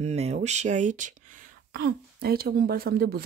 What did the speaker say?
Meu și aici am un balsam de buze.